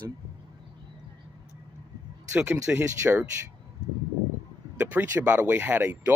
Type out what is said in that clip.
Took him to his church. The preacher, by the way, had a daughter.